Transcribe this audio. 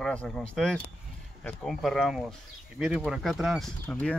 Raza, con ustedes, el compa Ramos. Y miren por acá atrás también.